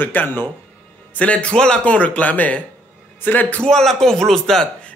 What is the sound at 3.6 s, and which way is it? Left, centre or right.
A man's voice, centre.